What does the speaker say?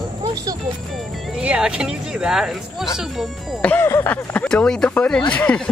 We're super poor. Yeah, can you do that? We're super poor. Delete the footage.